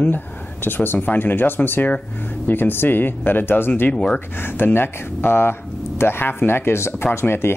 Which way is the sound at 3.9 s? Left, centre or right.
Left.